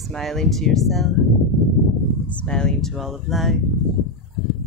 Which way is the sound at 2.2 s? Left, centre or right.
Left.